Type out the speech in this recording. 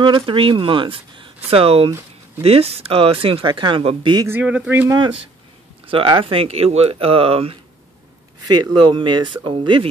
To 3 months. So this seems like kind of a big 0 to 3 months. So I think it would fit little Miss Olivia.